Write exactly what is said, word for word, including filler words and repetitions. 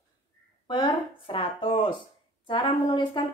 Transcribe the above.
per seratus. Cara menuliskan